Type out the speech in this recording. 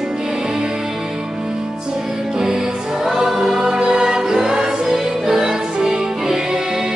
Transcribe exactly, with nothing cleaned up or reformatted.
주께서 허락하신 당신께.